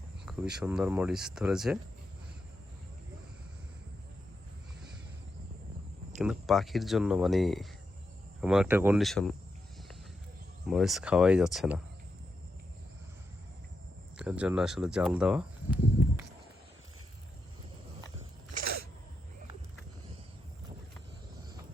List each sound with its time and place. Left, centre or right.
0.3 s speech: centre
6.2 s speech: centre
10.7 s speech: centre
14.2 s speech: centre
18.5 s a sound: right